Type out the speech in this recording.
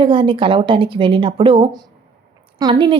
గారిని కలవటానికి వెళ్ళినప్పుడు అన్ని.